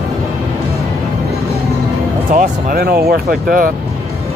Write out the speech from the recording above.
That's awesome. I didn't know it worked like that.